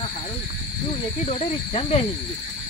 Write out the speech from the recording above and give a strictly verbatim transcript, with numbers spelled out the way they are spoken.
સારું, તું એકી દોઢે રિક્ષામાં બેસી ગઈ.